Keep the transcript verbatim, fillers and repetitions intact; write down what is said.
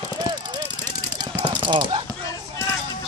Oh.